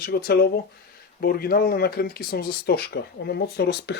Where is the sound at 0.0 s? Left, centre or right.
Left.